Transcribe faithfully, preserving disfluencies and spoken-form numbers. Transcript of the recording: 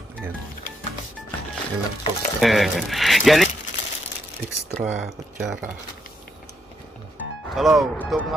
Ayan. Yan lang po. Galing. Extra kutsara. Hello, ito.